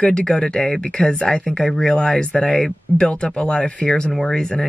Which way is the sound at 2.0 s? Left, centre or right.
Left.